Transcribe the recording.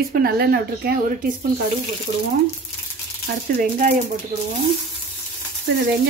Teaspoon நல்லெண்ணெய் விட்டுருக்கேன். 1 teaspoon கடுகு போட்டுக்கிடுவோம். அடுத்து வெங்காயம் போட்டுக்கிடுவோம். இப்போ இந்த வெங்காயம்.